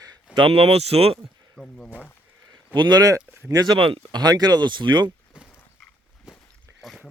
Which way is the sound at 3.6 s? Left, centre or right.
Right.